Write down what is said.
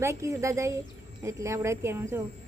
બાકી છે દાદાએ, એટલે આપણે અત્યારમાં જો.